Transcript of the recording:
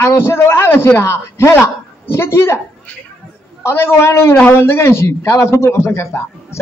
Aroosyada waxaa la yidhahaa hela iska diida. Odayga waa inuu yidhaha waad naga heshiin, kaabaad ku dul qabsan kartaa.